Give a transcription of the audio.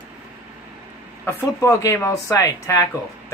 A football game outside, tackle.